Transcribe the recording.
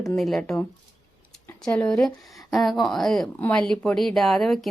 ഇടുന്നില്ല കേട്ടോ. ചിലർ മല്ലിപ്പൊടി ഇടാതെ.